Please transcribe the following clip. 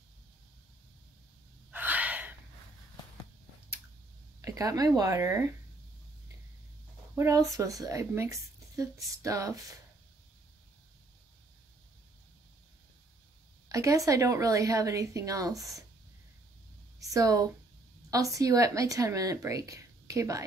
I got my water. What else was it? I mixed the stuff. I guess I don't really have anything else. So I'll see you at my 10-minute break. Okay, bye.